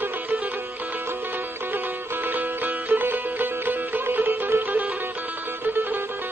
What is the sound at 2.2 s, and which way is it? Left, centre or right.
Music, right.